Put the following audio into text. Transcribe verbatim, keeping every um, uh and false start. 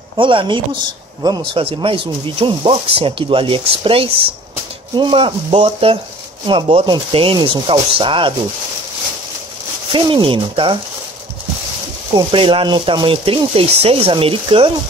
Olá amigos, vamos fazer mais um vídeo unboxing aqui do AliExpress. Uma bota, uma bota, um tênis, um calçado feminino, tá? Comprei lá no tamanho trinta e seis americano.